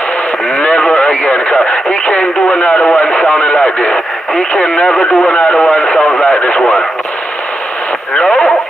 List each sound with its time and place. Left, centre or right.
0.6 s radio: left
2.6 s speech: left
3.0 s radio: left
4.6 s speech: left
6.2 s speech: left
8.1 s speech: left